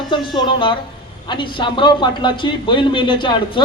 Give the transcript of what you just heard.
अडचण सोडवणार आणि शामराव पाटलाची बैल मेल्याची अडचण.